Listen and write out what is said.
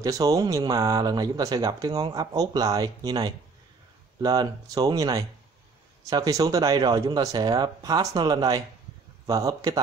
Trở xuống, nhưng mà lần này chúng ta sẽ gập cái ngón áp út lại như này, lên xuống như này. Sau khi xuống tới đây rồi, chúng ta sẽ pass nó lên đây và úp cái tay.